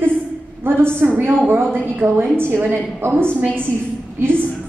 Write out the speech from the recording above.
This little surreal world that you go into, and it almost makes you just